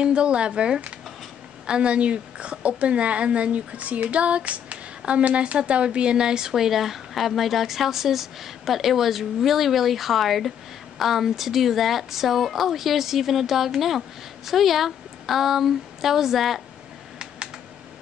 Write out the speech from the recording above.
The lever, and then you open that, and then you could see your dogs. And I thought that would be a nice way to have my dogs' houses, but it was really, really hard to do that. So, oh, here's even a dog now. So yeah, that was that.